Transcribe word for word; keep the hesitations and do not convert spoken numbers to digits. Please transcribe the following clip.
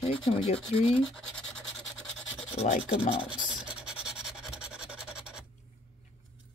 Okay, can we get three like amounts?